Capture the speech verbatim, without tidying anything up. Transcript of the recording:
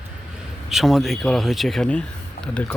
সমাধি করা হয়েছে এখানে তাদের।